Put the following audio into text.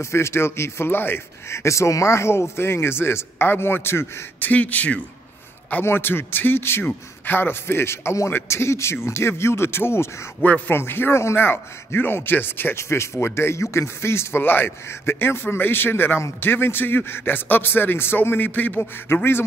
The fish they'll eat for life. And so my whole thing is this: I want to teach you. I want to teach you how to fish. I want to teach you, give you the tools where from here on out, you don't just catch fish for a day. You can feast for life. The information that I'm giving to you that's upsetting so many people, the reason